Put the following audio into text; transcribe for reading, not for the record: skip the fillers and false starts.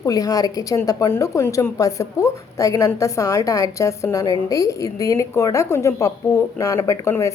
పులిహారకి చింతపండు, కొంచెం పసుపు, తగినంత సాల్ట్ యాడ్ చేస్తున్నానండి. దీనికి కూడా కొంచెం పప్పు నానబెట్టుకొని.